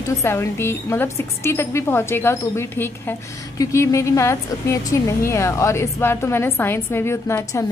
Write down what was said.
To 70, मतलब 60 तक भी पहुंचेगा तो भी ठीक है, क्योंकि मेरी मैथ्स उतनी अच्छी नहीं है और इस बार तो मैंने साइंस में भी उतना अच्छा।